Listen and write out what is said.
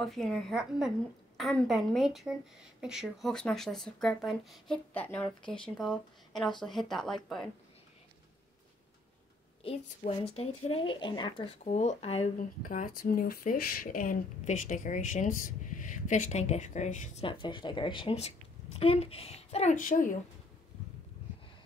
If you're new here, I'm Ben Matron. Make sure you Hulk smash that subscribe button, hit that notification bell, and also hit that like button. It's Wednesday today, and after school, I got some new fish and fish decorations. Fish tank decorations, not fish decorations. And I thought I would show you.